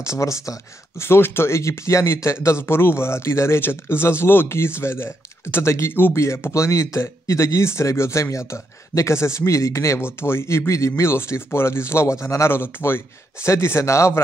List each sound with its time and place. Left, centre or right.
0.0 s speech: left